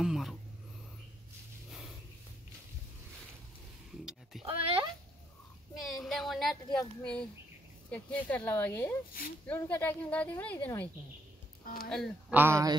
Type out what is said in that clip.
මරු. ඇති. ඔය මේ දැන් ඔන්න ඇට ටිකක් මේ ටිකක් හිල් කරලා වගේ ලුණු කැටයක් හොඳා තිබුණා ඉදෙනවා ඉක්මනට. ආ.